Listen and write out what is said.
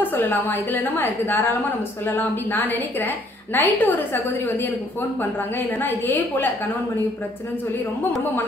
சொல்லலாமா, இதுல என்னமா இருக்கு, தாராளமா நம்ம சொல்லலாம் அப்படின்னு நான் நினைக்கிறேன். நைட்டு ஒரு சகோதரி வந்து எனக்கு ஃபோன் பண்றாங்க. என்னன்னா இதே போல கணவன் மனைவி பிரச்சனைன்னு சொல்லி ரொம்ப ரொம்ப.